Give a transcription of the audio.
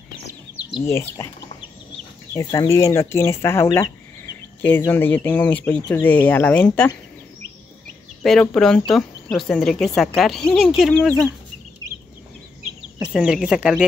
Y esta. Están viviendo aquí en esta jaula, que es donde yo tengo mis pollitos a la venta. Pero pronto los tendré que sacar. Miren qué hermosa. Los tendré que sacar de